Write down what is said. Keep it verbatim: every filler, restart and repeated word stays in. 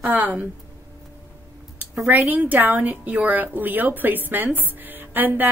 Um, writing down your Leo placements, and then